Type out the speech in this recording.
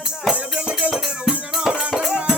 తెల్లకెళ్ళి నేను వంగనో రాజన్న.